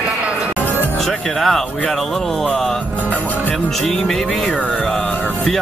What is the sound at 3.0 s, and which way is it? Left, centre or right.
Music, left.